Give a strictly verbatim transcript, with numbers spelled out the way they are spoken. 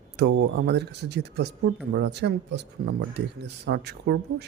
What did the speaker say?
তো আমাদের কাছে যেহেতু পাসপোর্ট নাম্বার আছে, আমরা পাসপোর্ট নাম্বার দিয়ে এখানে সার্চ করব।